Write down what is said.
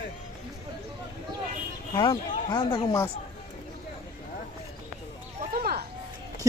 হ্যাঁ হ্যাঁ, দেখো মাছ। কত মাছ?